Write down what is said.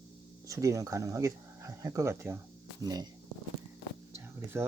수리는 가능하게 할 것 같아요. 네. 자, 그래서.